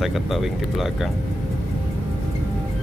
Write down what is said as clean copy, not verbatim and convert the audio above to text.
Saya towing di belakang.